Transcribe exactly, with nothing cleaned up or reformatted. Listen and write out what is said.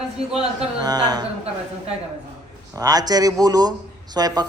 गोळा करायचा, कार्यक्रम करायचा, काय करायचं? आचारी बोलू स्वयंपाक.